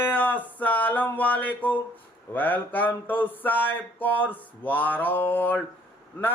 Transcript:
అస్సలం వాలేకుమ్. Welcome to Saib Cars World.